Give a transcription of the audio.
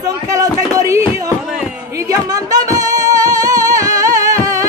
Que lo tengo herido y Dios mándame.